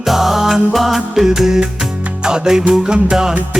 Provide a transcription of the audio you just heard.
தான் வாட்டுது, அதை முகம்தான்.